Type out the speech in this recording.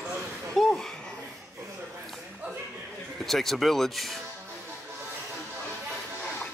Whew. It takes a village.